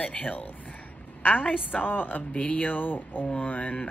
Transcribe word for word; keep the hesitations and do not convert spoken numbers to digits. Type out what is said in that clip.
Health. I saw a video on